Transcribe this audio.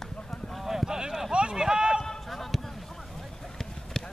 Chodź, Michał!